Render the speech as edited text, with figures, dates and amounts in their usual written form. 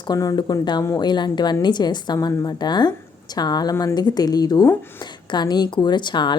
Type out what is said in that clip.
వండుకుంటాము, ఇలాంటివన్నీ చేస్తామన్నమాట. చాలామందికి తెలీదు, కానీ ఈ కూర చాలా.